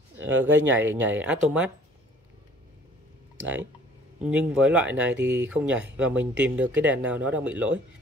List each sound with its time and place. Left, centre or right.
0.7 s speech: centre
3.3 s speech: centre
5.1 s speech: right
5.5 s speech: centre